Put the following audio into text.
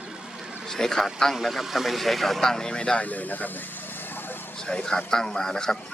ใช้ขาตั้งนะครับ ถ้าไม่ได้ใช้ขาตั้งนี้ไม่ได้เลยนะครับ ใช้ขาตั้งมานะครับ